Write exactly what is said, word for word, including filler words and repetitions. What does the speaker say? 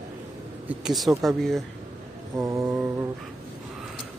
इक्कीस सौ का भी है और।